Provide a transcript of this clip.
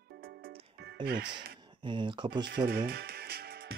Evet, kapasitör ve